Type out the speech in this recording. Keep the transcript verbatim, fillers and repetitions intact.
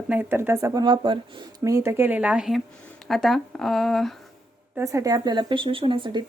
नाहीत, तर त्याचा पण वापर मी इथं केलेला आहे. आता त्यासाठी आपल्याला पिशवी शिवण्यासाठी.